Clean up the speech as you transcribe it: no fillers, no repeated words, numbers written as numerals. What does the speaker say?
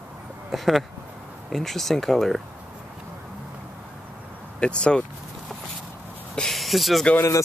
Interesting color. It's so... It's just going in a